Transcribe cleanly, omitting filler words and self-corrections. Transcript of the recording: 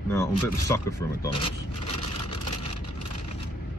Now, I'm a bit of a sucker for a McDonald's.